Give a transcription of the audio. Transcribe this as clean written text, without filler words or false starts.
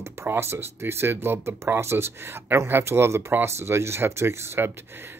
The process. They said love the process. I don't have to love the process. I just have to accept.